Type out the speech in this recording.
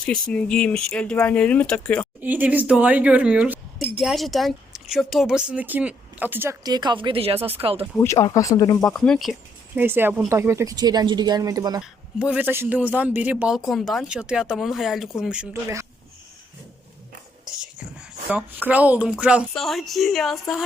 Maskesini giymiş, eldivenlerini mi takıyor? İyi de biz doğayı görmüyoruz. Gerçekten çöp torbasını kim atacak diye kavga edeceğiz, az kaldı. Bu hiç arkasına dönüp bakmıyor ki. Neyse ya, bunu takip etmek hiç eğlenceli gelmedi bana. Bu eve taşındığımızdan beri balkondan çatıya atlamanın hayalini kurmuşumdur ve... Teşekkürler. Kral oldum kral. Sakin ya sakin.